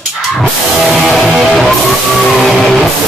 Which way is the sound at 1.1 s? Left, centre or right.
Centre.